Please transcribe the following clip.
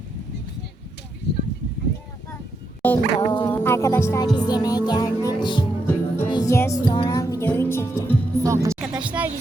Hello. Arkadaşlar, biz yemeğe geldik. Yiyeceğiz, sonra videoyu çekeceğim. Arkadaşlar, biz